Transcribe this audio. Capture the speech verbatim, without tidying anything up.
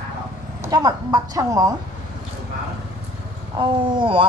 ចាំមកបាត់ឆឹងហ្មងអូ។